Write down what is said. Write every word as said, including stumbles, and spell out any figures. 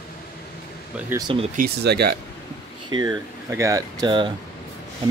But here's some of the pieces I got here. I got uh, a